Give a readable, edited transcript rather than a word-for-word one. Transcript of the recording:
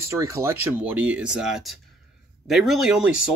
Story Collection Woody is that they really only sold